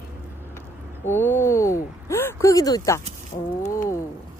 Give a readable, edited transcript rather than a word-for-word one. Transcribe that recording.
오, 거기도 있다. 오.